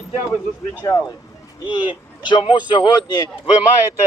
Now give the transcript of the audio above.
Життя ви зустрічали? І чому сьогодні ви маєте